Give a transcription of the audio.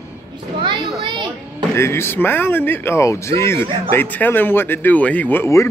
You smiling? Is you smiling? Oh, Jesus. They tell him what to do, and he, what?